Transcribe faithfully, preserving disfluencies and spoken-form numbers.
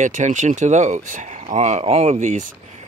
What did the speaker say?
Attention to those. Uh, all of these.